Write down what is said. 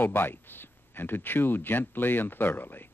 Bites and to chew gently and thoroughly.